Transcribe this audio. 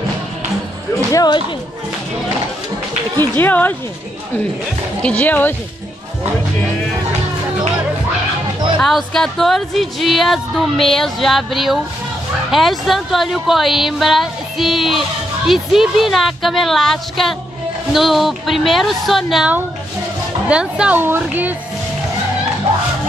Que dia é hoje? Que dia é hoje? Que dia é hoje? Aos 14 dias do mês de abril, Regis Antônio Coimbra se exibe na Cama Elástica no primeiro sonão Dança UFRGS.